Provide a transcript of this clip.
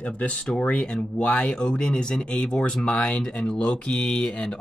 Of this story and why Odin is in Eivor's mind and Loki and